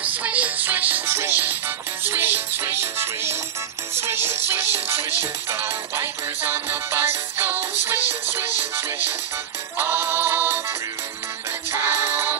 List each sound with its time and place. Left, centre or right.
0.0 s music: centre